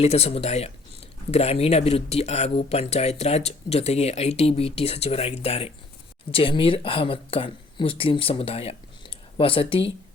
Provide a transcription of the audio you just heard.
ದಲಿತ ಸಮುದಾಯ. ಗ್ರಾಮೀಣಾಭಿವೃದ್ಧಿ ಹಾಗೂ ಪಂಚಾಯತ್ ರಾಜ್ ಜೊತೆಗೆ IT BT ಸಚಿವರಾಗಿದ್ದಾರೆ. Zameer Ahmed Khan, Muslim ಸಮುದಾಯ. ವಸತಿ.